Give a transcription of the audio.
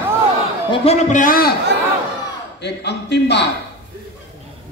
होखो ना प्रयास। एक अंतिम बात।